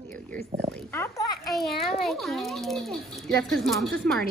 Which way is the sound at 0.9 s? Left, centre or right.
Centre.